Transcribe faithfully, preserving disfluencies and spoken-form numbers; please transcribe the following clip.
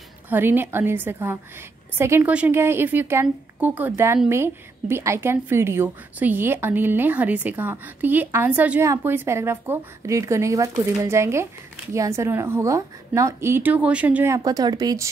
हरि ने अनिल से कहा। सेकेंड क्वेश्चन क्या है? If you can cook then maybe I can feed you. So ये अनिल ने हरि से कहा। तो ये आंसर जो है आपको इस पैराग्राफ को रीड करने के बाद खुद ही मिल जाएंगे। ये आंसर होना होगा। Now E to question जो है आपका थर्ड पेज।